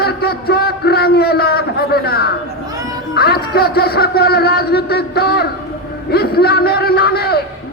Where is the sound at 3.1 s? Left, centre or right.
Left.